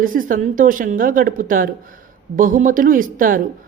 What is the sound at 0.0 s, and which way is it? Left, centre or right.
Speech, right.